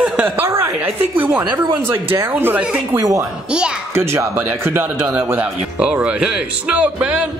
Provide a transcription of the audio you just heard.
All right, I think we won. Everyone's like down, but I think we won. Yeah. Good job, buddy. I could not have done that without you. All right, hey, Snoke, man.